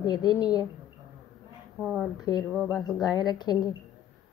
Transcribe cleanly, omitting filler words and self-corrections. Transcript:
दे देनी है और फिर वो बस गाय रखेंगे।